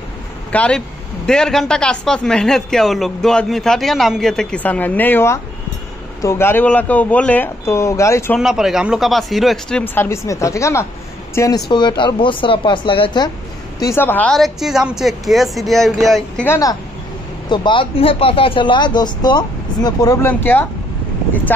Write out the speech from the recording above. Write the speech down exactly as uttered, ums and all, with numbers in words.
करीब डेढ़ घंटा के आसपास मेहनत किया वो लोग, दो आदमी था, ठीक है ना। हम गए थे किसानगंज, नहीं हुआ तो गाड़ी वाला को बोले तो गाड़ी छोड़ना पड़ेगा। हम लोग का पास hero extreme service में था, ठीक है ना, चेन स्पोकेट और बहुत सारा पार्ट्स लगाए थे। तो ये सब हर एक चीज़ हम चेक किए, C D I U D I, ठीक है ना। तो बाद में पता चला दोस्तों इसमें प्रॉब्लम क्या,